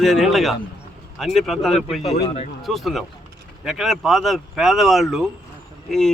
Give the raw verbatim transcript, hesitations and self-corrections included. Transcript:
పదిహేను ఏళ్ళుగా అన్ని ప్రాంతాలకు పోయి చూస్తున్నాం. ఎక్కడైనా పాద పేదవాళ్ళు ఈ.